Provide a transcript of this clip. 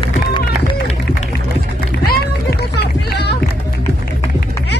Έλα και το καφέ.